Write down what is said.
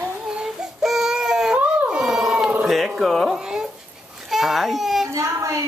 Pickle. Hi.